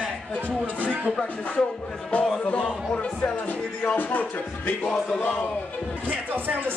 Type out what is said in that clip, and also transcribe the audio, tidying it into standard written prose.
A true MC correct the show with his bars alone. All them sellers need the own culture, leave bars alone. Can't all sound the